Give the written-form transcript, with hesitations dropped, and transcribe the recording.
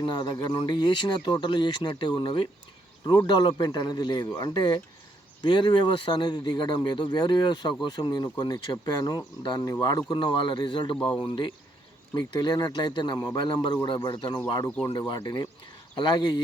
దగ్గర నుండి వేసిన తోటలు వేసినట్టే ఉన్నవి. రూట్ డెవలప్మెంట్ అనేది లేదు, అంటే వేరు వ్యవస్థ అనేది దిగడం లేదు. వేరు వ్యవస్థ కోసం నేను కొన్ని చెప్పాను, దాన్ని వాడుకున్న వాళ్ళ రిజల్ట్ బాగుంది. మీకు తెలియనట్లయితే నా మొబైల్ నెంబర్ కూడా పెడతాను, వాడుకోండి వాటిని. అలాగే.